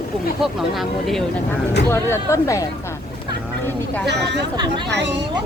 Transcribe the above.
กลุ่มโคกหนองนาโมเดลนะคะเป็นครัวเรือนต้นแบบค่ะ ที่มีการปลูกพืชสมุนไพร